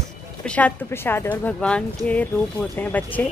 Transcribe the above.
प्रसाद तो प्रसाद है और भगवान के रूप होते हैं बच्चे।